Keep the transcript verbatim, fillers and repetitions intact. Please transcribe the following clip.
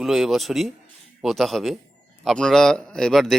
এবছরই পোতা হবে। আপনারা এবার।